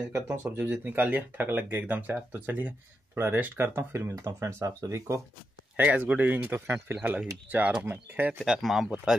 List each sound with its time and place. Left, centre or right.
0.1 s speech: right
4.1 s speech: right
5.8 s speech: centre
8.5 s speech: centre